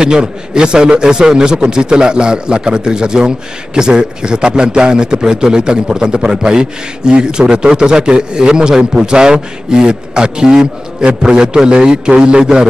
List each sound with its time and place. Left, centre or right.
0.0 s a man's voice: centre